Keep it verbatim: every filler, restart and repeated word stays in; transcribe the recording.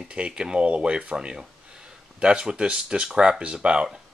Take them all away from you. That's what this, this crap is about.